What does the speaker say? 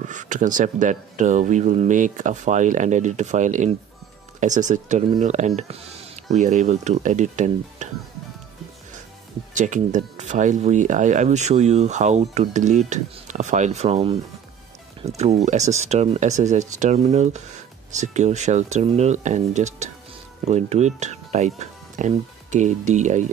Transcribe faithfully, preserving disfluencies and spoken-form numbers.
concept that uh, we will make a file and edit a file in S S H terminal, and we are able to edit and checking that file. We I, I will show you how to delete a file from through S S term S S H terminal, secure shell terminal, and just go into it, type mkdir.